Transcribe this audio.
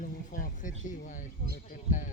For City.